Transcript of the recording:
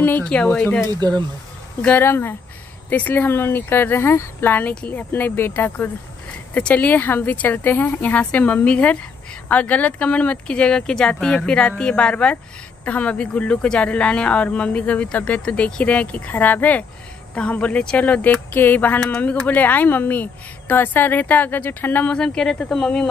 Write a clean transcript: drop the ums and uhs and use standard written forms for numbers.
नहीं किया हुआ इधर। गर्म है, गर्म है, तो इसलिए हम लोग निकल रहे हैं लाने के लिए अपने बेटा को। तो चलिए हम भी चलते हैं यहाँ से मम्मी घर। और गलत कमेंट मत कीजिएगा कि जाती है फिर आती है बार बार। तो हम अभी गुल्लू को जा रहे लाने, और मम्मी का भी तबीयत तो देख ही रहे हैं कि ख़राब है, तो हम बोले चलो देख के यही बहाना मम्मी को बोले आई मम्मी, तो ऐसा रहता अगर जो ठंडा मौसम के रहता तो मम्मी।